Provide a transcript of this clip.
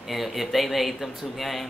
And if they made them two games,